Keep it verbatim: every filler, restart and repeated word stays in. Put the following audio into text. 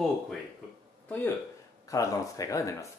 遠くへ行くという体の使い方になります。